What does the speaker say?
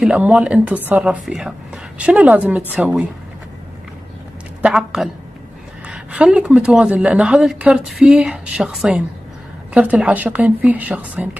الأموال أنت تتصرف فيها. شنو لازم تسوي؟ تعقل، خليك متوازن، لأن هذا الكرت فيه شخصين، كرت العاشقين فيه شخصين.